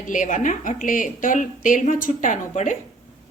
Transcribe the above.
લેવાના, એટલે તલ તેલમાં છૂટા ન પડે.